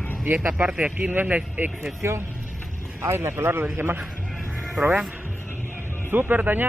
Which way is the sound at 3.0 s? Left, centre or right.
Right.